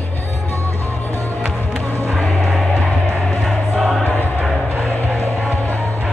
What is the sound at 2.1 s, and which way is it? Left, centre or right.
Music, centre.